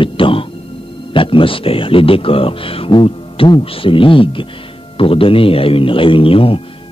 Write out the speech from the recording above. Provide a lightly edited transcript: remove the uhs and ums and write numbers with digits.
Le temps, l'atmosphère, les décors, où tout se ligue pour donner à une réunion.